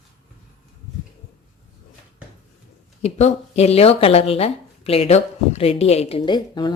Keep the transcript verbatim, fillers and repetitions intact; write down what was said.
ഇപ്പോൾ യെല്ലോ കളറുള്ള പ്ലേഡോ റെഡി ആയിട്ടുണ്ട്. നമ്മൾ.